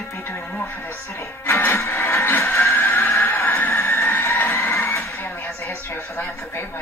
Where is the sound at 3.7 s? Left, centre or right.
Left.